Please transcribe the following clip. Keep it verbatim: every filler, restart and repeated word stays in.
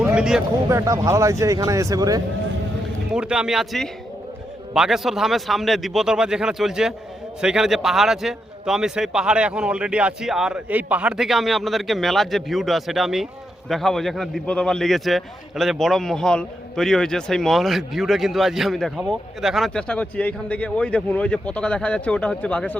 মিলিয়ে খুব একটা ভালো লাগছে এখানে এসে করে। এই মুহূর্তে আমি আছি বাগেশ্বর ধামের সামনে, দিব্য দরবার যেখানে চলছে সেইখানে যে পাহাড় আছে, তো আমি সেই পাহাড়ে এখন অলরেডি আছি। আর এই পাহাড় থেকে আমি আপনাদেরকে মেলার যে ভিউটা সেটা আমি দেখাবো, যেখানে দিব্য দরবার লেগেছে, এটা যে বড় মহল তৈরি হয়েছে, সেই মহলের ভিউটা কিন্তু আজকে আমি দেখাবো, দেখানোর চেষ্টা করছি। এইখান থেকে ওই দেখুন, ওই যে পতাকা দেখা যাচ্ছে, ওটা হচ্ছে বাগেশ্বর।